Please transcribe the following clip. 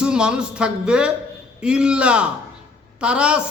মানুষ থাকবে ইল্লা তারা।